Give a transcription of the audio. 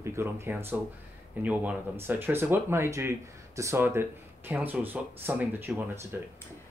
Be good on council, and you're one of them. So Tressa, what made you decide that council was something that you wanted to do?